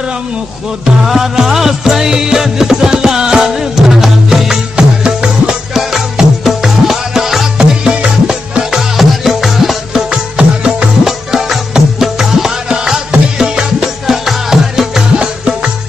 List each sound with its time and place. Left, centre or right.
1.0 s music: centre
7.5 s music: centre
10.1 s music: centre
11.1 s music: centre
15.1 s music: centre